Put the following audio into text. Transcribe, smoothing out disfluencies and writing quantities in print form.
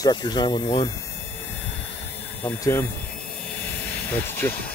Instructors 911. I'm Tim. That's Chip.